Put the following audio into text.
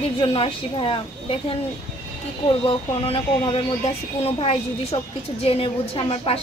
জন্য আসছি ভাইয়া। দেখেন কি করবো এখন, অনেক অভাবের মধ্যে আছি। কোনো ভাই যদি সব কিছু জেনে বুঝে আমার পাশে।